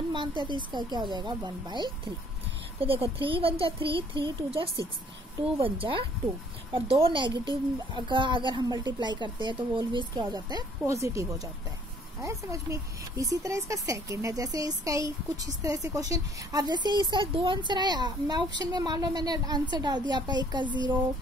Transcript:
मानते हैं तो इसका क्या हो जाएगा 1/3। तो देखो 3 1 जा 3, 3 2 जा 6, 2 1 जा 2, और दो नेगेटिव का अगर हम मल्टीप्लाई करते हैं तो वो ऑलवेज क्या हो जाता है, पॉजिटिव हो जाता है। आया समझ में। इसी तरह इसका सेकंड है, जैसे इसका ही कुछ इस तरह से क्वेश्चन, अब जैसे इसका दो आंसर आया, मैं ऑप्शन में मान लो मैंने आंसर डाल दिया आपका एक का 0।